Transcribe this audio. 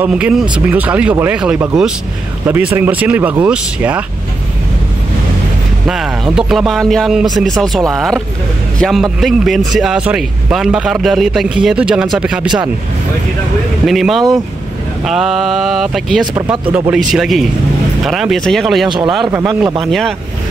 Mungkin seminggu sekali juga boleh kalau lebih bagus. Lebih sering bersihin lebih bagus ya. Nah, untuk kelemahan yang mesin diesel solar, yang penting bensin, bahan bakar dari tangkinya itu jangan sampai kehabisan. Minimal tangkinya seperempat udah boleh isi lagi. Karena biasanya kalau yang solar memang kelemahannya